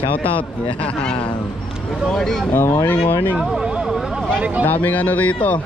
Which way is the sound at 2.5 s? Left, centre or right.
Left.